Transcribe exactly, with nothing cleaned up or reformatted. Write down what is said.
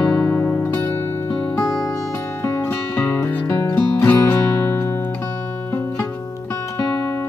(no speech)